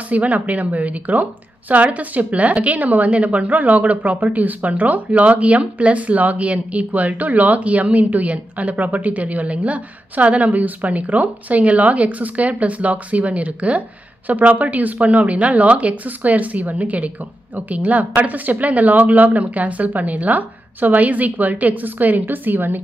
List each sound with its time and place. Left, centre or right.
0.1 s a woman's voice: right